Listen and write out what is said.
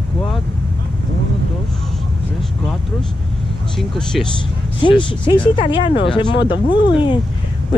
4, 1, 2, 3, 4, 5, 6. Seis italianos en moto. Muy bien.